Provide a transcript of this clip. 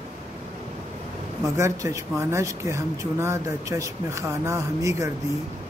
मगर चश्मानश के हमचुना द चश्म खाना हमी गर्दी।